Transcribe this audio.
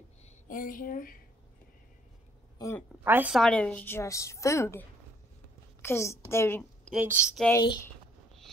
In here. And I thought it was just food, because they'd stay.